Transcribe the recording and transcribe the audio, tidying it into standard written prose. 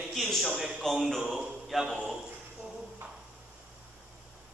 救赎的功劳也无。